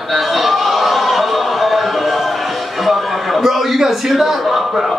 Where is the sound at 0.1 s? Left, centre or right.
Centre.